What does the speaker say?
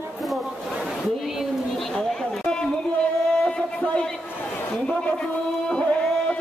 雲随運にあやかり。無病息災、五穀豊。